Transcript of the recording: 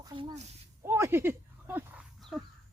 ข้างหน้าโอ้ย